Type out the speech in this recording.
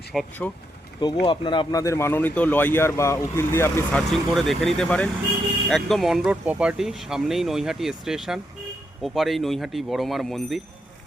স্বচ্ছ। তবুও আপনারা আপনাদের মানোনীত লয়ার বা উকিল দিয়ে আপনি সার্চিং করে দেখে নিতে পারেন। একদম অনরোড প্রপার্টি, সামনেই নৈহাটি স্টেশন, ওপারেই নৈহাটি বড়মার মন্দির।